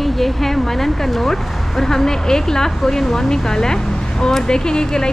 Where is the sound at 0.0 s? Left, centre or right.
Centre.